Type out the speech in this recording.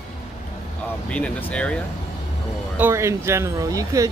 Being in this area? Or in general. You could.